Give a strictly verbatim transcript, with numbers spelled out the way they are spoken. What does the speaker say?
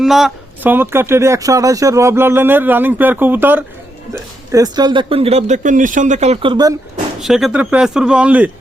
না। চমৎকার টেডি একশো আঠাশের র ব্লাড লাইনের রানিং পেয়ার কবুতর। স্টাইল দেখবেন, গ্রাফ দেখবেন, নিঃসন্দেহে কালেক্ট করবেন। সেক্ষেত্রে প্রাইস পড়বে অনলি।